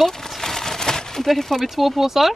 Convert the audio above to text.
Gott. Och där har vi två påsar.